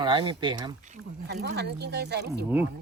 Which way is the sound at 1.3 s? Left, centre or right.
Right.